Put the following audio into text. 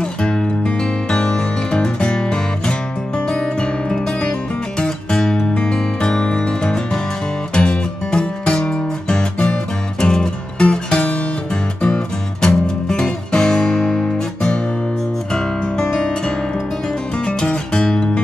(no speech)